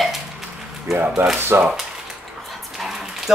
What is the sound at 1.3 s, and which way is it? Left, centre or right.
Speech, right.